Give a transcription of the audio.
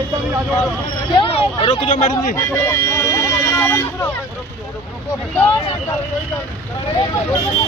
रुक जाओ मैडम जी।